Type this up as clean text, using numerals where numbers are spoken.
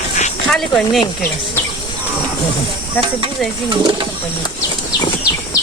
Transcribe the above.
খালি কয় নেংকে গেছে, কাছে বুঝাই জিনিস।